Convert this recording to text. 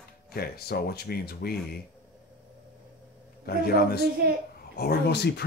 Okay, so which means we gotta get on this. Oh, we're gonna go see.